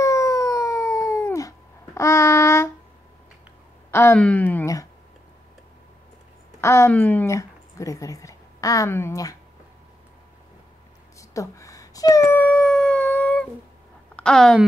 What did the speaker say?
아, 암, 암. 그래, 그래, 그래. 암냐. 또 슝. 암.